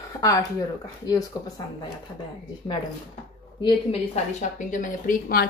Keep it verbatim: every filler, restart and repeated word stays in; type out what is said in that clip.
आठ यूरो का। ये उसको पसंद आया था बैग जी मैडम को। ये थी मेरी सारी शॉपिंग जो मैंने प्रीमार्ट।